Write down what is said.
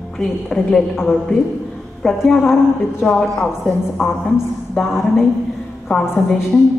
Breathe, regulate our breath. Pratyaharam, withdrawal of sense organs. Dharanai, concentration.